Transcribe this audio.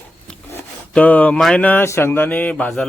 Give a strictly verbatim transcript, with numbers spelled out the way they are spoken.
तर मायना शेंगदाणे भाजायला.